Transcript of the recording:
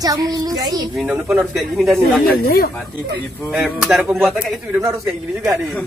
Minum pun harus kayak gini dan nih. Mati ibu. Cara pembuatannya kayak gitu, minumnya harus kayak gini juga nih.